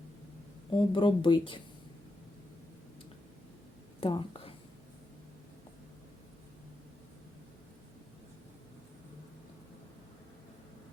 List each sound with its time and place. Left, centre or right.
0.7 s speech: centre
4.0 s a woman's voice: left